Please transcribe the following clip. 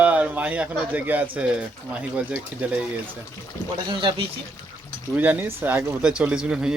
আর মাহি এখনো জেগে আছে। মাহি বলছে খিদে লেগে গেছে। কটার সময় চাপিয়েছি? তুই জানিস, আগে বোধহয় 40 মিনিট হয়ে।